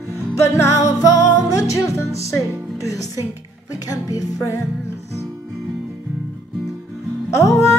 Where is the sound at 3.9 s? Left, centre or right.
Left.